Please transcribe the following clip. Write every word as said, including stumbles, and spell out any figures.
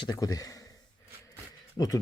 Бачите куди? Ну, тут.